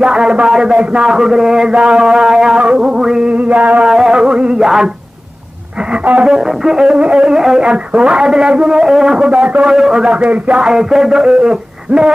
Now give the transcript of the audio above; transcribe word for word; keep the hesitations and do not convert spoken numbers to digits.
البار بس ناخو غريزا ويا ويا ويا وأبلغني خبطو وبخير شاعر كدو.